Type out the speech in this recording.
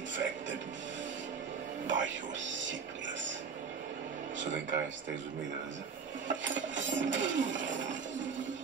Infected by your sickness. So then Gaia stays with me, then, is it?